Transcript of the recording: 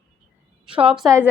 সব সাইজ।